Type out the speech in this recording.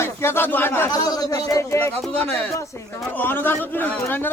কে দাদু? দাদু জানে। অনদাদু।